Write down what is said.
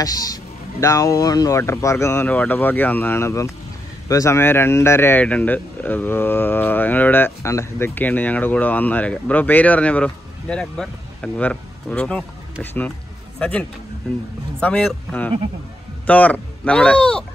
Down water park എന്ന് പറഞ്ഞ water പാർക്കിൽ വന്നതാണ്. അപ്പം ഇപ്പോൾ സമയം 2:30 ആയിട്ടുണ്ട്. അപ്പോൾ ഞങ്ങളിവിടെ കണ്ട ഇതൊക്കെയാണ് ഞങ്ങളുടെ കൂടെ വന്നവരൊക്കെ. ബ്രോ പേര് പറഞ്ഞ bro? Akbar. Akbar bro, Vishnu, Sajin, Sameer, Thor നമ്മുടെ.